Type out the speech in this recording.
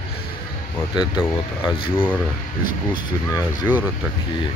Вот это вот озера, искусственные озера такие.